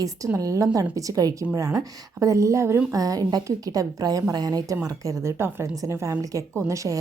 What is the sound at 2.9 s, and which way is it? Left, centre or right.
A woman's voice, right.